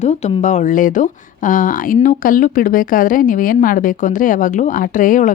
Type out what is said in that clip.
ತುಂಬ ಒಳ್ಳೆಯದು. ಇನ್ನು ಕಲ್ಲುಪ್ಪು ಇಡಬೇಕಾದ್ರೆ ನೀವು ಏನು ಮಾಡಬೇಕು ಅಂದರೆ, ಯಾವಾಗಲೂ ಆ ಟ್ರೇ ಒಳಗೆ.